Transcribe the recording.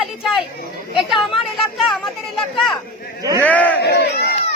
চাই। এটা আমার এলাকা, আমাদের এলাকা।